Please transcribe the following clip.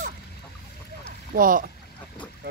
What?